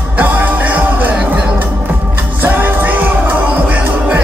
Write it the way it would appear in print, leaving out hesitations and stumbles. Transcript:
Going down back 17.